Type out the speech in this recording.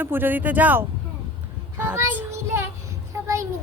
পুজো দিতে যাও? সবাই মিলে, সবাই মিলে।